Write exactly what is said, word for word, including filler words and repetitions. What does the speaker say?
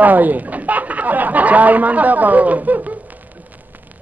Ay. Chaymantaqa.